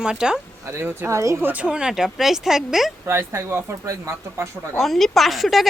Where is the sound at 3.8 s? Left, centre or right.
Right.